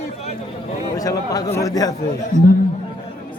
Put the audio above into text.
ওই শালা পাগল হয়ে আছে।